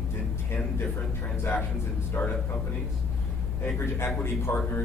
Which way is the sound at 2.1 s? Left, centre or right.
Left.